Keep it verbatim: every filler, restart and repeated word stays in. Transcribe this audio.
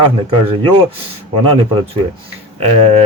Каже, йо, вона не працює. Е,